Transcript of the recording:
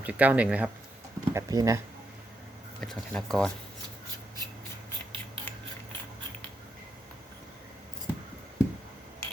3.91 นะครับ แบบพี่นะ เป็นของธนากร